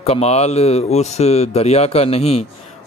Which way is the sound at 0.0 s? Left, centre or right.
Left.